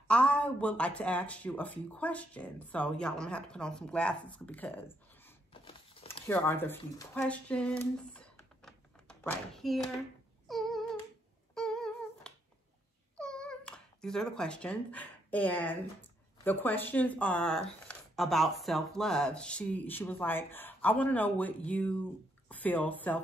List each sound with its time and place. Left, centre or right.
0.1 s speech: centre
5.5 s a sound: centre
6.2 s speech: centre
10.5 s a sound: centre
11.5 s humming: centre
13.2 s cat: centre
16.4 s speech: centre